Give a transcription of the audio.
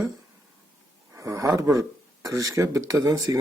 Har bir kirishga bittadan signal.